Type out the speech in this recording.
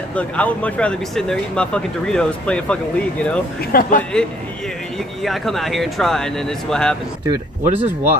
Look, I would much rather be sitting there eating my fucking Doritos playing fucking League, you know? But you got to come out here and try, and then it's what happens. Dude, what is this?